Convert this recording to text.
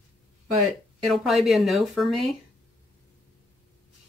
But it'll probably be a no for me.